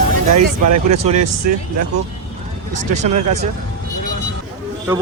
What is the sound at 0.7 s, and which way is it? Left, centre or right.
Speech, right.